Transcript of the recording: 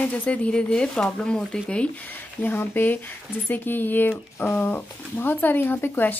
जैसे धीरे धीरे प्रॉब्लम होती गई यहाँ पे, जैसे कि ये बहुत सारे यहाँ पे क्वेश्चन।